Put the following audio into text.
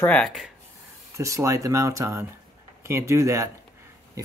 Track to slide the mount on. Can't do that.